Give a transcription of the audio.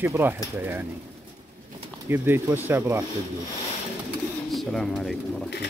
براحته، يعني يبدأ يتوسع براحته الدود. السلام عليكم ورحمة.